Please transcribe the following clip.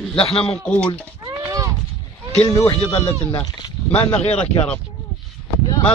نحن بنقول كلمة وحدة ضلت لنا، ما لنا غيرك يا رب. ما.